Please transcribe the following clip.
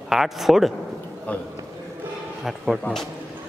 Hartford. Hartford.